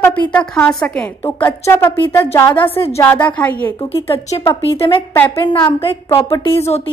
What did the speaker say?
पपीता खा सकें तो कच्चा पपीता ज़्यादा से ज़्यादा खाइए, क्योंकि कच्चे पपीते में एक पेपिन नाम का एक प्रॉपर्टीज होती।